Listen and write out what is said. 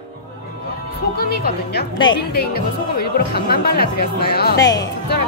소금이거든요. 네. 돼 있는 거 소금 일부러 반만 발라드렸어요. 네. 적절하게.